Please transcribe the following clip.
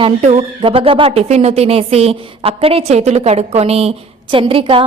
అంటూ గబగబా టిఫిన్ను తినేసి అక్కడే చేతులు కడుక్కొని చంద్రిక.